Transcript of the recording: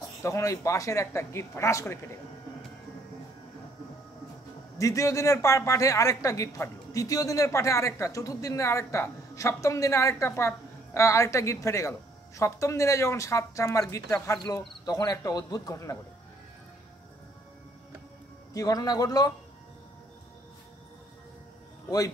তখন ওই বাঁশের একটা গিট ফটাস করে ফেটে গেল। দ্বিতীয় দিনের পাঠে আরেকটা গিট ফাটলো, তৃতীয় দিনের পাঠে আরেকটা, চতুর্থ দিনে আরেকটা, সপ্তম দিনে আরেকটা গিট ফেটে গেল। সপ্তম দিনে যখন 7 নাম্বার গিটটা ফাটলো, তখন একটা অদ্ভুত ঘটনা ঘটে। কি ঘটনা ঘটলো? ওই